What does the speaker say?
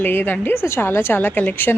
లేదండి. సో చాలా చాలా కలెక్షన్.